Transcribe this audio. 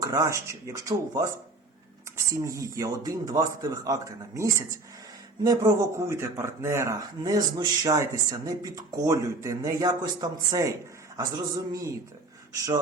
Краще, якщо у вас в сім'ї є один-два статевих акти на місяць, не провокуйте партнера, не знущайтеся, не підколюйте, не якось там цей, а зрозумійте, що